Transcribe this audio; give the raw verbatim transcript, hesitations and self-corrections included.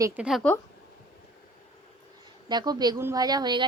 দেখতে থাকো। দেখো বেগুন ভাজা হয়ে গেছে।